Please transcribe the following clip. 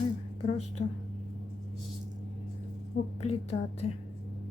Просто обплітати.